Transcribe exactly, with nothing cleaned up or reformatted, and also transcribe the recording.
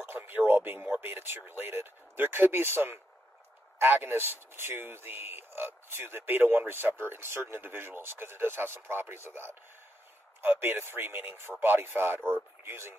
Clenbuterol being more beta two related. There could be some agonist to the, uh, to the beta one receptor in certain individuals, 'cause it does have some properties of that. Uh, beta three meaning for body fat or using